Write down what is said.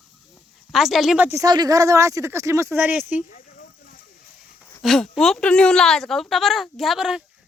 असल्या लिंबाची सावली घराजवळ असती तर कसली मस्त झाली असती. उपटून नेऊन लावायचं का? उपटा बरं, घ्या बरं.